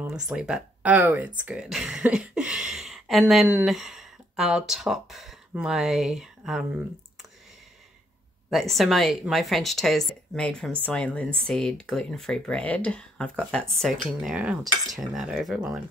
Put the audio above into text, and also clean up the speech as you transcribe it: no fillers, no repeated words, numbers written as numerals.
Honestly, but oh, it's good. And then I'll top my, so my French toast made from soy and linseed gluten-free bread. I've got that soaking there. I'll just turn that over while I'm